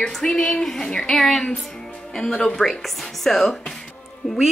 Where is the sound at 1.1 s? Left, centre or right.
Centre.